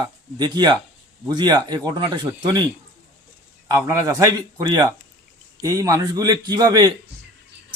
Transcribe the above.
দেখিয়া বুঝিয়া এই ঘটনাটা সত্য নি আপনারা যাচাই করিয়া এই মানুষগুলো কিভাবে।